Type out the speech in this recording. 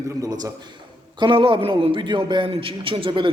Endirim də olacaq. Kanala abunə olun, videonu bəyənin ki, ilk öncə belə.